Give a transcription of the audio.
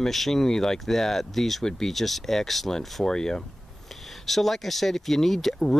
Machinery like that, these would be just excellent for you. So like I said, if you need